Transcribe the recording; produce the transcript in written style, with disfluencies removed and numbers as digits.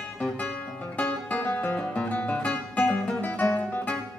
(no speech)